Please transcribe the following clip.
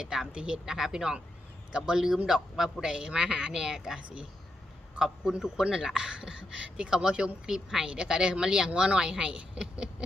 ตามที่เฮ็ดนะคะ พี่น้อง ก็บ่ลืมดอกว่าผู้ใดมาหาแหน่ก็สิ ขอบคุณทุกคนนั่นล่ะ ที่เขามาชมคลิปให้เด้อค่ะเด้อ มาเลี้ยงงัวน้อยให้